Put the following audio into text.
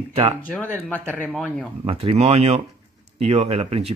È il giorno del matrimonio. Matrimonio, io e la principessa.